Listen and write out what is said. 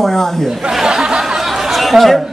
Going on here? Jim.